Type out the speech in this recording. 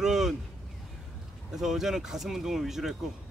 그래서 어제는 가슴 운동을 위주로 했고.